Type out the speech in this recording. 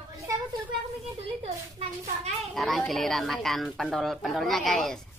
Sekarang giliran makan pentol-pentolnya, guys.